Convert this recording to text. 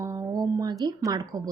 ಓಮಾಗಿ ಮಾಡ್ಕೋಬೋದು.